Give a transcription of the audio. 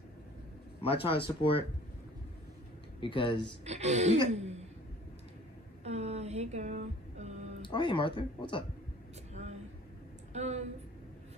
My child support, because you got... Hey girl. Oh, hey Martha, what's up? Hi.